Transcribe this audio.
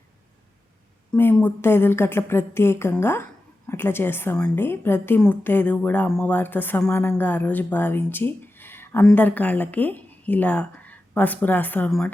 మేము ముత్తైదులకి అట్లా ప్రత్యేకంగా అట్లా చేస్తామండి. ప్రతి ముత్తైదువు కూడా అమ్మవారితో సమానంగా ఆ రోజు భావించి అందరి కాళ్ళకి ఇలా పసుపు రాస్తాం అనమాట.